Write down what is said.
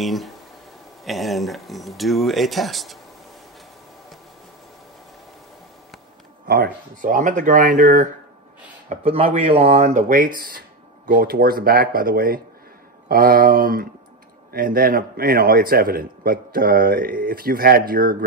And do a test. All right, so I'm at the grinder. I put my wheel on. The weights go towards the back, by the way. And then, you know, it's evident. But if you've had your